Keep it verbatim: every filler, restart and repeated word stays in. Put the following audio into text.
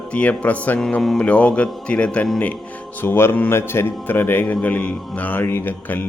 നടത്തിയ പ്രസംഗം ലോകത്തിലെ തന്നെ സുവർണ ചരിത്ര രേഖകളിൽ നാഴികക്കല്ല്.